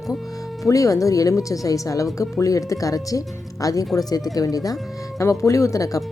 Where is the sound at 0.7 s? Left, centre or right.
Left.